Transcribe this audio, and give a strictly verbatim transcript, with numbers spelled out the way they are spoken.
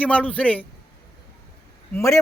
Malusare मरे.